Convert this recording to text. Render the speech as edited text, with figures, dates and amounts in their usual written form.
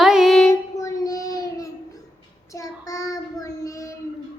ফুলের চাপা বনে।